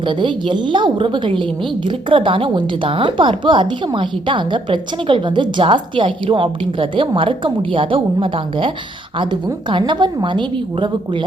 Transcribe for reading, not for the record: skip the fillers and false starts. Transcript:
எல்லா உறவுகள்லையுமே இருக்கிறதான ஒன்று தான். எதிர்பார்ப்பு அதிகமாகிட்டா அங்கே பிரச்சனைகள் வந்து ஜாஸ்தி ஆகிரும் அப்படிங்கிறது மறுக்க முடியாத உண்மைதாங்க. அதுவும் கணவன் மனைவி உறவுக்குள்ள.